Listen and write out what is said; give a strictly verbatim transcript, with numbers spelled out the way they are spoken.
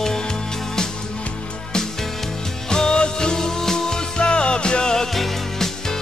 O su sa biakin.